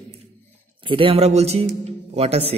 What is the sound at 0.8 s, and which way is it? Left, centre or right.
Speech, right.